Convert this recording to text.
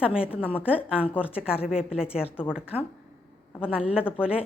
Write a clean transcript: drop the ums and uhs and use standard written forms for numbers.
സമയത്ത് നമുക്ക് കുറച്ച് കറിവേപ്പില ചേർത്ത് കൊടുക്കാം. അപ്പോൾ നല്ലതുപോലെ